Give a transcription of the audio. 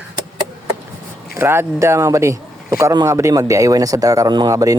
Rada, mga buddy. So karon, mga buddy, mag DIY na sad ta karon, mga buddy.